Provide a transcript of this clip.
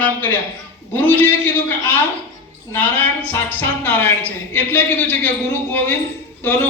પ્રણામ કર્યા. ગુરુજીએ કીધું કે આ નારાયણ સાક્ષાત નારાયણ છે. એટલે કીધું છે કે ગુરુ ગોવિંદ દોનો.